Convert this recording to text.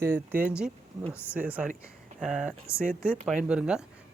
தேஞ்சு, சாரி, சேர்த்து பயன்பெறுங்க.